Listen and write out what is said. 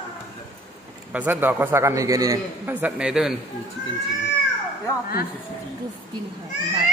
Budget daw khawsa kan ni keini. Budget nei deuin.